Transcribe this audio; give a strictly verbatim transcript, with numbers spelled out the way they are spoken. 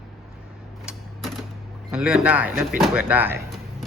มันเลื่อนได้ เลื่อนปิดเปิดได้